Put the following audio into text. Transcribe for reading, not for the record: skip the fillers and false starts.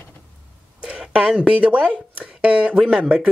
And by the way, remember to